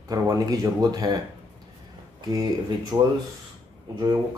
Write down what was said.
करवाने की ज़रूरत है कि रिचुअल्स जो है वो।